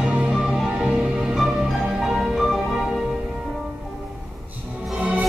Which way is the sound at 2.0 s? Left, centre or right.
Centre.